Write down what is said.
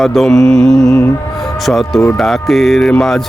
কদম। শত ডাকের মাঝে।